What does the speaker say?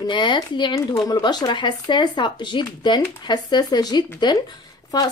البنات اللي عندهم البشرة حساسة جدا حساسة جدا.